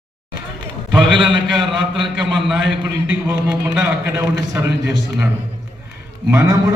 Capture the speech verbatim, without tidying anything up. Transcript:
పగలనక రాత్రనక మన నాయకుడు ఇంటికి పోకోకుండా అక్కడే ఉండి సర్వీస్ చేస్తున్నాడు. మనం కూడా.